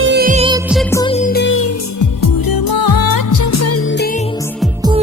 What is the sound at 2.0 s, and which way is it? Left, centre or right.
Music, left.